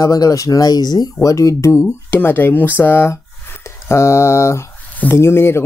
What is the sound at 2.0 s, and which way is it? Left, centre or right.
Speech, left.